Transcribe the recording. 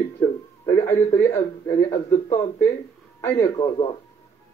Cil. Tevî eynî tevî ev yanî ev zibtan tê eynê qazax.